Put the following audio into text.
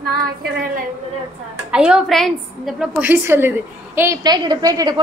நான் வைக்கவே இல்லை, இவங்க தான் வச்சாங்க. ஐயோ ஃப்ரெண்ட்ஸ், இந்த பிள்ளை போய் சொல்லுது. ஏய் பிளேட் எடு, பிளேட் எடு.